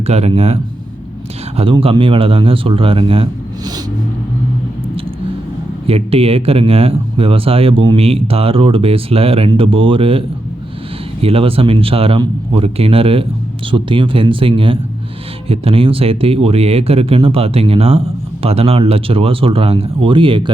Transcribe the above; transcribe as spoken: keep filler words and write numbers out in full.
இருக்காருங்க. அதுவும் கம்மி விலை தாங்க சொல்கிறாருங்க. எட்டு ஏக்கருங்க விவசாய பூமி, தார் ரோடு பேஸில் ரெண்டு போரு, இலவச மின்சாரம், ஒரு கிணறு, சுற்றியும் ஃபென்சிங்கு, இத்தனையும் சேர்த்து ஒரு ஏக்கருக்குன்னு பார்த்தீங்கன்னா பதினாலு லட்ச ரூபா சொல்கிறாங்க ஒரு ஏக்கர்.